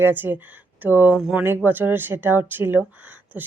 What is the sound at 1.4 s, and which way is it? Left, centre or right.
A woman's voice, right.